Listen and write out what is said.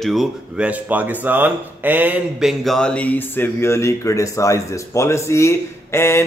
To West Pakistan, and Bengali severely criticized this policy and